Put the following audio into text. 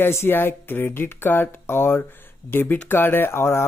ICICI credit card और debit card है और।